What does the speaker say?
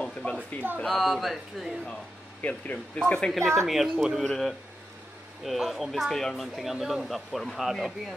Någonting väldigt fint till det här bordet. Verkligen. Ja, helt grymt. Vi ska tänka lite mer på hur, om vi ska göra någonting annorlunda på de här då.